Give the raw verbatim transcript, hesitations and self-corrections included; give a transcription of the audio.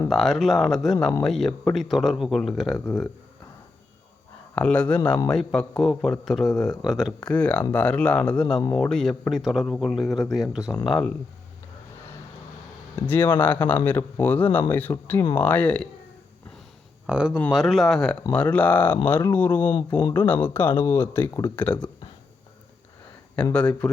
அந்த அருளானது நம்மை எப்படி தொடர்பு கொள்ளுகிறது அல்லது நம்மை பக்குவப்படுத்துவதற்கு அந்த அருளானது நம்மோடு எப்படி தொடர்பு கொள்ளுகிறது என்று சொன்னால், ஜீவனாக நாம் இருப்போது நம்மை சுற்றி மாயை, அதாவது மருளாக மருளா மருள் உருவம் பூண்டு நமக்கு அனுபவத்தை கொடுக்கிறது என்பதை புரி.